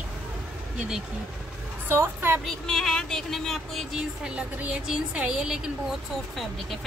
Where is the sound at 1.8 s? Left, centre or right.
Right.